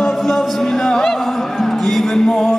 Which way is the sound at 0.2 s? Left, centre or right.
Centre.